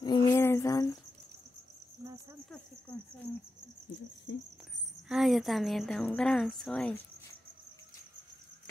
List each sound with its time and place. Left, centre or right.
0.0 s a sound: centre
4.3 s speech: left
5.0 s speech: centre